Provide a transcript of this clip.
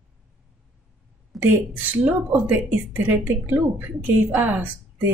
The slope of the hysteretic loop gave us the